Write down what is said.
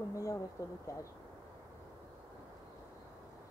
Une meilleure ouverture de cage.